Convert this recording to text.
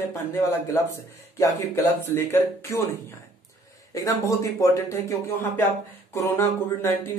पहनने वाला ग्लव्स, कि आखिर ग्लव्स लेकर क्यों नहीं आए। एकदम बहुत इंपॉर्टेंट है, क्योंकि वहां पे आप कोरोना कोविड-19।